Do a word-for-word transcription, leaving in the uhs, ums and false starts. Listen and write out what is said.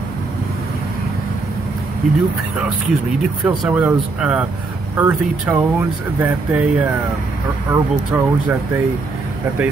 You do, excuse me, you do feel some of those uh, earthy tones that they, uh, or herbal tones that they, that they.